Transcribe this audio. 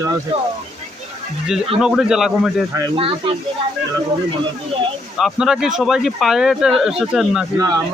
যে ঊনকোটি জেলা কমিটির। হ্যাঁ, ঊনকোটি জেলা কমিটি, মন্ডল কমিটি। আপনারা কি সবাই কি পায়ে হেঁটে এসেছেন নাকি? না।